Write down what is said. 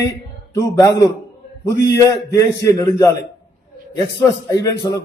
To Bangalore புதிய தேசிய நெடுஞ்சாலை எக்ஸ்பிரஸ் ஹைவேன்னு சொல்ல.